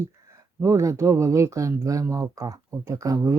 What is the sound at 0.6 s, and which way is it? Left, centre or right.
Speech, right.